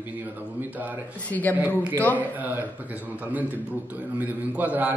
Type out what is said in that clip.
Veniva da vomitare. Sì, che è brutto. Perché sono talmente brutto che non mi devo inquadrare.